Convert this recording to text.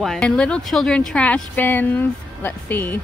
And little children trash bins. Let's see.